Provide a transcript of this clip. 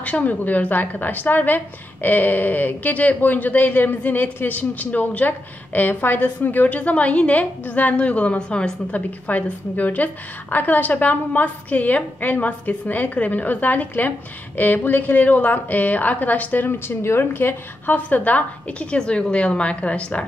Akşam uyguluyoruz arkadaşlar ve gece boyunca da ellerimiz yine etkileşim içinde olacak. Faydasını göreceğiz ama yine düzenli uygulama sonrasında tabii ki faydasını göreceğiz. Arkadaşlar ben bu maskeyi, el maskesini, el kremini özellikle bu lekeleri olan arkadaşlarım için diyorum ki haftada 2 kez uygulayalım arkadaşlar.